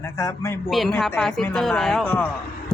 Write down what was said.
นะครับ ไม่บวม เปลี่ยน ไม่แตก capacitor ไม่ละลาย แล้ว ก็